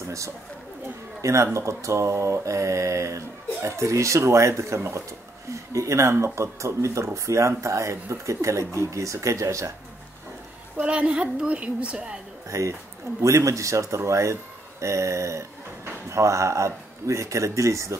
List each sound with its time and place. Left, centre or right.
1.2 s speech: right
5.5 s speech: right
10.8 s a woman's voice: right
12.4 s speech: right